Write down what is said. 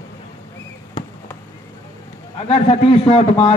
अगर सतीश शॉट मार।